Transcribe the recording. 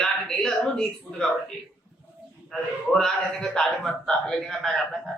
ఇలాంటి డైలాగులు నీకు సూట్ కాబట్టి అది ఓరా నిజంగా తాటి మట్ట నిజంగా నాకు అర్థం కాదు.